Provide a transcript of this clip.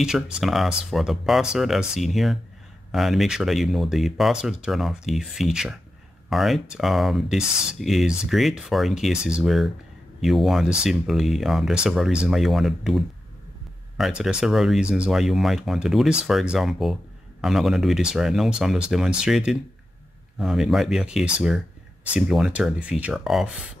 Feature. It's going to ask for the password as seen here, and make sure that you know the password to turn off the feature. All right, this is great for in cases where you want to simply, there's several reasons why you want to do. All right, so there's several reasons why you might want to do this. For example, I'm not going to do this right now, so I'm just demonstrating. It might be a case where you simply want to turn the feature off.